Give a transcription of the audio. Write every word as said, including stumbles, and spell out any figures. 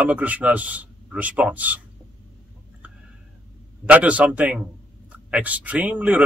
Ramakrishna's response. That is something extremely.